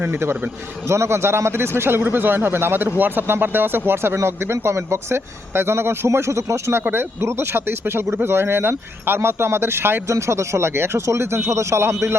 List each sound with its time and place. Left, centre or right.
0.9 s speech: right
6.1 s speech: right
10.1 s speech: right